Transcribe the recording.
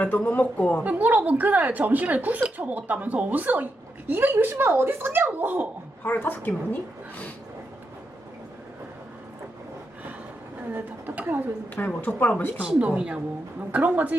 또 못 먹고. 물어본 그날 점심에 국수 처먹었다면서 무슨 260만 원 어디 썼냐고. 하루에 5끼 먹니? 아, 답답해가지고 진짜. 아니 뭐 족발 한번 시켜 먹고. 미친놈이냐고. 그런 거지.